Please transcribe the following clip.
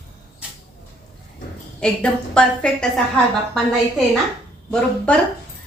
एकदम परफेक्ट असा हार बाप्पांना इथे ना बरोबर.